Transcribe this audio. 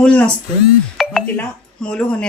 मूल नसतं, मग तिला मूल होण्या.